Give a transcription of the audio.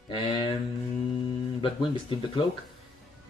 Blackwing, Steam the Cloak.